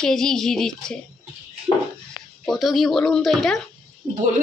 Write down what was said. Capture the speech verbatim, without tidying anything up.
KG ঘি দিচ্ছে। কত ঘি বলুন তো এটা? বলুন।